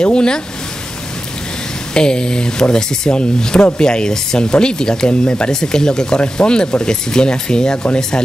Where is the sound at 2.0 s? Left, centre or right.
Centre.